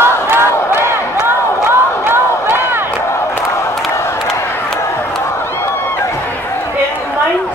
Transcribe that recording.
In